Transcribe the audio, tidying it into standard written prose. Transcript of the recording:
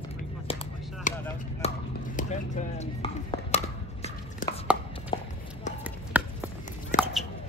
No, that was no. 10-10.